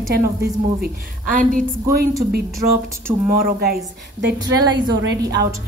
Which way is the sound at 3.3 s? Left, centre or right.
Right.